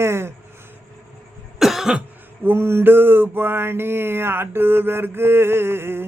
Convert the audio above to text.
உண்டு பணி ஆட்டுதற்கு.